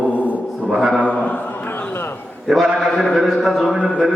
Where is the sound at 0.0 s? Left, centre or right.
Right.